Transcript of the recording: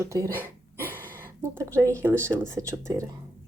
4. Ну, так вже їх і лишилося 4.